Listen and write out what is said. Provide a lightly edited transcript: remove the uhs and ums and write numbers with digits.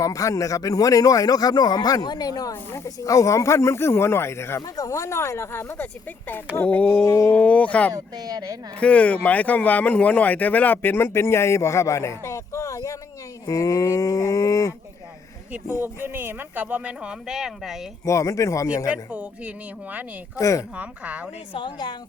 อมพันธุ์นะครับ เป็นหัวน้อยๆเนาะครับเนาะหอมพันธุ์ หัวหน่อยๆมันก็สิ เอาหอมพันธุ์มันคือหัวหน่อยนะครับ มันก็หัวหน่อยล่ะค่ะ มันก็สิไปแตก โอ้ครับ แต่ได้นะ คือหมายความว่ามันหัวหน่อย แต่เวลาเป็นมันเป็นใหญ่บ่ครับอันนี้ แตกก็ย่ามันใหญ่ อืม ที่ปลูกอยู่นี่มันก็บ่แม่นหอมแดงใด บ่มันเป็นหอมหยังครับ ที่เป็นปลูกที่นี่หัวนี่เขา เออ เป็นหอมขาวเด้ มีสองอย่าง